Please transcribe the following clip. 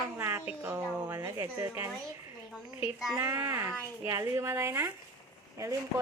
ต้องลาไปก่อนแล้วเดี๋ยวเจอกัน คลิปหน้า อย่าลืมอะไรนะ อย่าลืมกด